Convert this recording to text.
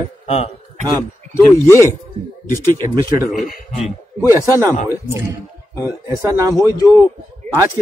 हाँ, तो ये डिस्ट्रिक्ट एडमिनिस्ट्रेटर होए, कोई ऐसा नाम होए, ऐसा नाम होए जो आज के